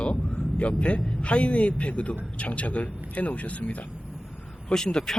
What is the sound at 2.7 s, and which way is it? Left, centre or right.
Speech, left.